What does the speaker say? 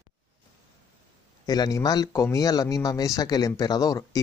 El animal comía en la misma mesa que el emperador y